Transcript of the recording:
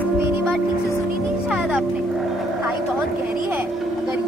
मेरी बात ठीक से सुनी नहीं शायद आपने। खाई बहुत गहरी है, अगर।